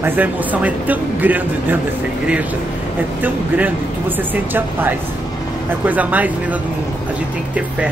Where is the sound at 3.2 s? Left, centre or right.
Centre.